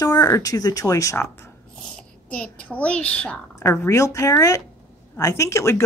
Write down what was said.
Store or to the toy shop? The toy shop. A real parrot? I think it would go.